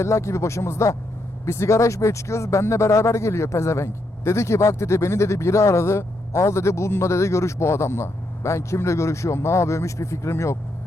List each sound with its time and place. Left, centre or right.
0.0 s speech: left